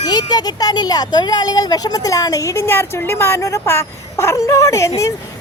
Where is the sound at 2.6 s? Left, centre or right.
Left.